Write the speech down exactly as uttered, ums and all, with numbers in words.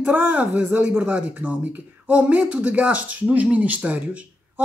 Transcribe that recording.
Travas à liberdade económica, aumento de gastos nos ministérios.